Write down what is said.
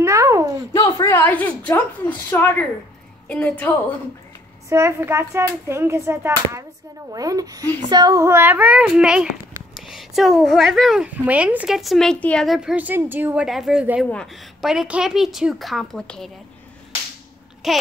No. No, for real, I just jumped and shot her in the toe. So I forgot to add a thing because I thought I was going to win. So whoever wins gets to make the other person do whatever they want. But it can't be too complicated. Okay.